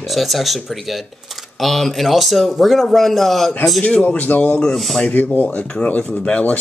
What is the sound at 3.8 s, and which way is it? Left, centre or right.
Speech, left.